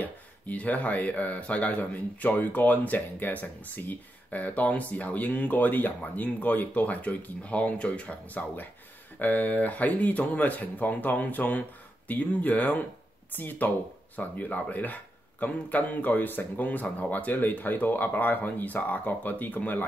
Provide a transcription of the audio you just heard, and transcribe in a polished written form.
而且係世界上面最乾淨嘅城市。當時候應該啲人民應該亦都係最健康、最長壽嘅。喺呢種咁嘅情況當中，點樣知道神悅納你呢？咁根據成功神學或者你睇到亞伯拉罕、以撒、雅各嗰啲咁嘅例。